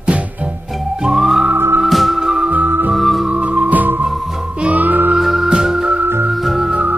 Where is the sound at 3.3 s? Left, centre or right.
Right.